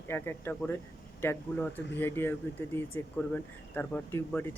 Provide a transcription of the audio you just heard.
এক একটা করে ট্যাগগুলো হচ্ছে ভিআইডিআইকিউতে দিয়ে চেক করবেন, তারপর টিউববাডি।